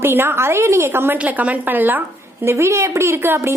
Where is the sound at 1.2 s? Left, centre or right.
Right.